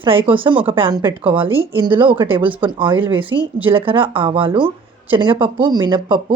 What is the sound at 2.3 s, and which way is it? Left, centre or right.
Speech, right.